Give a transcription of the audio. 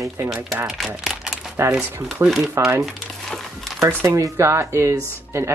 Anything like that, but that is completely fine. First thing we've got is an